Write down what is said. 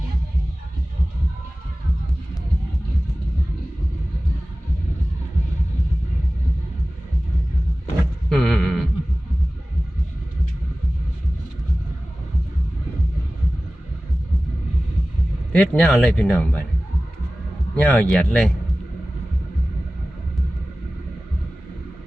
ติดยาวเลยพี่น้องบัดนี้ ยาวเหยียดเลย